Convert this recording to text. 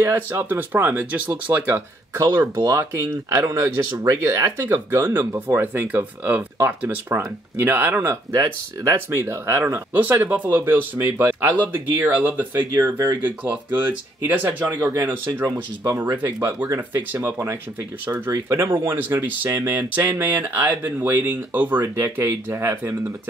Yeah, it's Optimus Prime. It just looks like a color blocking, I don't know, just a regular, I think of Gundam before I think of Optimus Prime. You know, I don't know. That's me, though. I don't know. Looks like the Buffalo Bills to me, but I love the gear. I love the figure. Very good cloth goods. He does have Johnny Gargano syndrome, which is bummerific, but we're going to fix him up on action figure surgery. But number one is going to be Sandman. Sandman, I've been waiting over a decade to have him in the